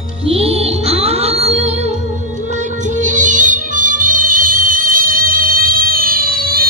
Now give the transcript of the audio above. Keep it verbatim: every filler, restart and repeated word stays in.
ये आंसू मछली।